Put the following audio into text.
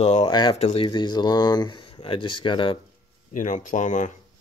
So I have to leave these alone. I just gotta, you know, plumb a